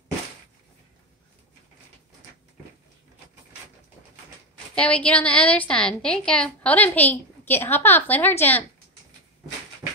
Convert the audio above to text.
Zoe, get on the other side. There you go. Hold on, P. Hop off. Let her jump.